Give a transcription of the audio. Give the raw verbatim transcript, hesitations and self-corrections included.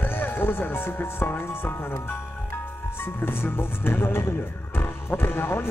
What was that, a secret sign? Some kind of secret symbol? Stand right over here. Okay, now all you